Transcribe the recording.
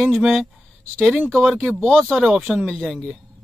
Range में steering cover के बहुत सारे ऑप्शन मिल जाएंगे।